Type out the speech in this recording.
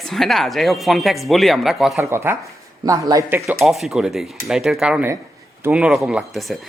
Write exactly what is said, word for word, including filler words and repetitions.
হয় না, যাই হোক ফোন ফ্যাক্স বলি আমরা, কথার কথা। না, লাইটটা একটু অফই করে দিই, লাইটের কারণে একটু অন্যরকম লাগতেছে।